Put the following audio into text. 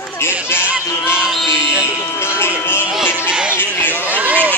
Gets out to about the 31, 52 yard.